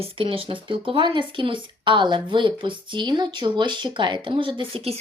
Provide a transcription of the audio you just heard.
Звісно, спілкування з кимось, але ви постійно чогось чекаєте. Може, десь якісь.